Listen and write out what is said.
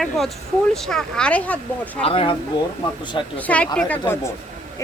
গজ ফুল 2.5 হাত বহর, 2.5 হাত বহর, মাত্র 60 টাকা। 60 টাকা গজ।